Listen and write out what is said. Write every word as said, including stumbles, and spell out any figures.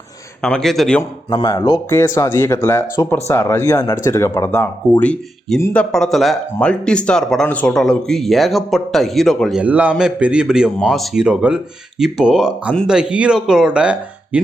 நமக்கே தெரியும், நம்ம லோகேஷ் ராஜ் இயக்கத்தில் சூப்பர் ஸ்டார் ரஜினிகாந்த் நடிச்சிட்டு இருக்க படம் தான் கூலி. இந்த படத்தில் மல்டி ஸ்டார் படம்னு சொல்கிற அளவுக்கு ஏகப்பட்ட ஹீரோக்கள், எல்லாமே பெரிய பெரிய மாஸ் ஹீரோக்கள். இப்போது அந்த ஹீரோக்களோட.